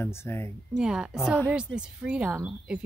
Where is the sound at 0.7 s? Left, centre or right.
Centre.